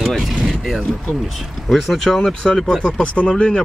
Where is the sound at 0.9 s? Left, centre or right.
Centre.